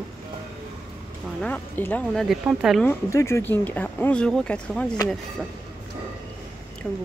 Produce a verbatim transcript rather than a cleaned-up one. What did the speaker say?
Voilà, et là on a des pantalons de jogging à onze euros quatre-vingt-dix-neuf. Comme vous.